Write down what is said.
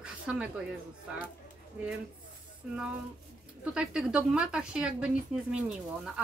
Samego Jezusa. Więc no, tutaj w tych dogmatach się jakby nic nie zmieniło. No.